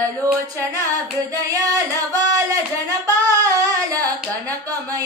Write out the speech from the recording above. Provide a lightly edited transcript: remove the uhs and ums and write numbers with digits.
ಲೋಚನ ಹೃದಯ ಲವಾಲ ಜನಪಾಲ ಕನಕಮಯ.